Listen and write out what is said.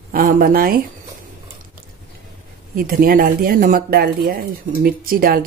बनाएं। ये धनिया डाल दिया, नमक डाल दिया, मिर्ची डाल।